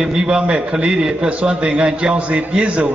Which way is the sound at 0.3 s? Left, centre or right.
Right.